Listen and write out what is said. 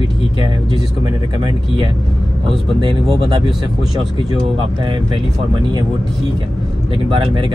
ठीक है, जिसको मैंने रिकमेंड किया है और उस बंदे ने, वो बंदा भी उससे खुश है, उसकी जो आपका value for money है वो ठीक है। लेकिन बहरहाल मेरे।